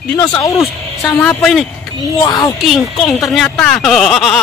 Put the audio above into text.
Dinosaurus sama apa ini? Wow, King Kong ternyata.